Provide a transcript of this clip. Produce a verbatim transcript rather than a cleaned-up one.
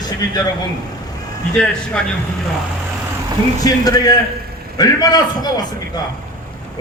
시민 여러분, 이제 시간이 없습니다. 정치인들에게 얼마나 속아왔습니까?